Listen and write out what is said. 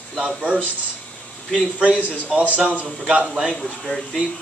Loud bursts, repeating phrases, all sounds of a forgotten language buried deep.